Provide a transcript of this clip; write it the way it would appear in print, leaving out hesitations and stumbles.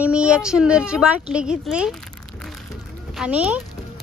मी एक सिंदूरची बाटली घेतली आणि.